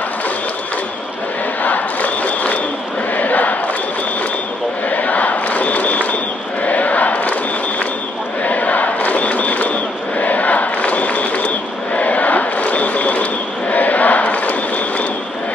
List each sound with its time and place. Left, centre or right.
1.6 s crowd: left
4.8 s crowd: left
6.6 s a sound: left
8.5 s crowd: left